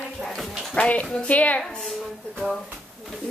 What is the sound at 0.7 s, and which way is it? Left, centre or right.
Speech, left.